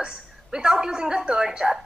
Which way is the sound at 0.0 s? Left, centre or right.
Centre.